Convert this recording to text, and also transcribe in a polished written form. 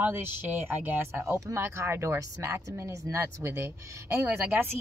All this shit, I guess. I opened my car door, smacked him in his nuts with it. Anyways, I guess he